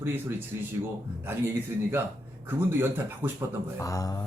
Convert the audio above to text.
소리 소리 지르시고 나중에 얘기 들으니까 그분도 연탄 받고 싶었던 거예요. 아.